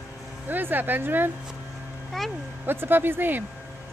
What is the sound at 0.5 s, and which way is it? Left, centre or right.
Speech, right.